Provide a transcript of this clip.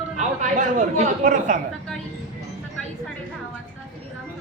बरोबर, ठीक आहे, परत सांगा. सकाळी सकाळी 10:30 वाजता श्रीराम.